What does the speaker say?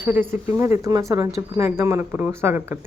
रेसिपीमध्ये तुम्हा सर्वांचे पुन्हा एकदा मनपूर्वक स्वागत करते.